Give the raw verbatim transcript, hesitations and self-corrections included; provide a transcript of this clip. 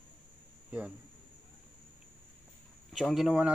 Yun. So, ang ginawa natin